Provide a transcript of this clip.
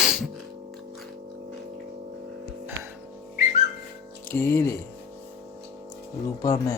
কে রে? রূপা ম্যাম।